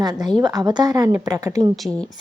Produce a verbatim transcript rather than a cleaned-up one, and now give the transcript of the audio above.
దైవ అవతారాన్ని ప్రకటించి.